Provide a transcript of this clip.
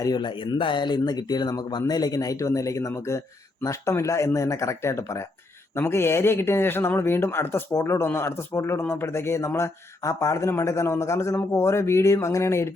കാര്യമില്ല. എന്തായാലും ഇന്ന് കിട്ടിയാലും നമുക്ക് വന്നതിലേക്ക്, നൈറ്റ് വന്നതിലേക്ക് നമുക്ക് നഷ്ടമില്ല എന്ന് തന്നെ കറക്റ്റായിട്ട് പറയാം. നമുക്ക് ഏരിയ കിട്ടിയതിന് ശേഷം നമ്മൾ വീണ്ടും അടുത്ത സ്പോട്ടിലോട്ട് വന്നു. അടുത്ത സ്പോട്ടിലോട്ട് വന്നപ്പോഴത്തേക്ക് നമ്മൾ ആ പാലത്തിന് മണ്ടയിൽ തന്നെ വന്നു. കാരണം വെച്ചാൽ നമുക്ക് ഓരോ വീഡിയോയും അങ്ങനെയാണ് എഡിറ്റ്.